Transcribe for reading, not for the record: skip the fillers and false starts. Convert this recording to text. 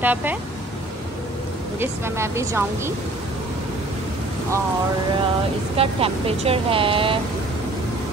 है जिसमें मैं अभी जाऊंगी और इसका टेम्परेचर है।